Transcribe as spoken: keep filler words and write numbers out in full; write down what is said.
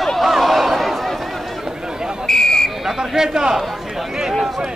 ¡La tarjeta!